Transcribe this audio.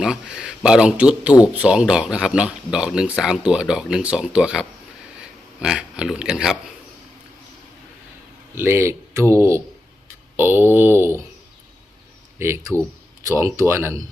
เนาะบ่าวดองจุดธูปสองดอกนะครับเนาะดอกหนึ่งสามตัว ดอกหนึ่งสองตัวครับ มาลุ้นกันครับ เลขธูป โอ้ เลขธูปสองตัวนั้น